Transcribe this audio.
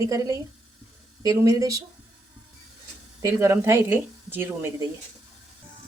કરી લઈએ. તેલ ઉમેરી દઈશું. તેલ ગરમ થાય એટલે જીરું ઉમેરી દઈએ.